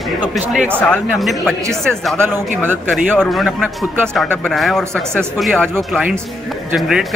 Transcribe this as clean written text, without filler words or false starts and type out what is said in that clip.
तो पिछले एक साल में हमने 25 से ज़्यादा लोगों की मदद करी है और उन्होंने अपना खुद का स्टार्टअप बनाया है और सक्सेसफुली आज वो क्लाइंट्स जनरेट।